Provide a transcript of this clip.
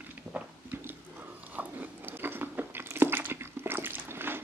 (no speech)